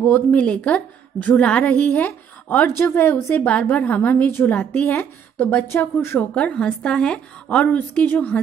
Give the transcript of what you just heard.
गोद में लेकर झुला रही है और जब वह उसे बार बार हवा में झुलाती है तो बच्चा खुश होकर हंसता है और उसकी जो